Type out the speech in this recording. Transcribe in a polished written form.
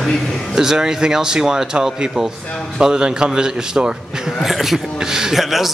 Is there anything else you want to tell people other than come visit your store? Yeah, that's